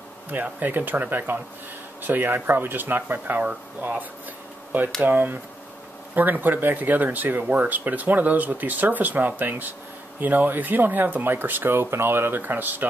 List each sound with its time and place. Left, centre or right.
0.3 s speech: right
5.0 s speech: right